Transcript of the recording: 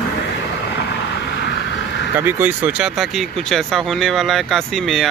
कभी कोई सोचा था कि कुछ ऐसा होने वाला है काशी में?